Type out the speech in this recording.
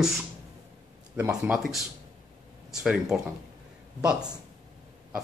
The mathematics, it's very important. But I